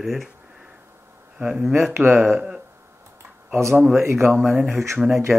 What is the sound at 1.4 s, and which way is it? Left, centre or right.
Speech, centre.